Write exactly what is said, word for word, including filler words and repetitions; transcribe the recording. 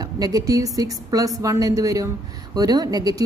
Negative six plus one എന്ത് വരും? ഒരു നെഗറ്റീവ്.